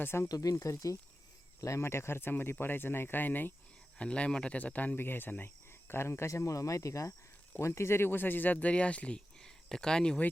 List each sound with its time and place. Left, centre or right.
0.0 s speech: left
0.3 s speech: left
1.6 s speech: left
3.9 s speech: centre; by 5.5 s left
5.9 s speech: left
6.3 s speech: left
7.7 s speech: left
8.5 s speech: centre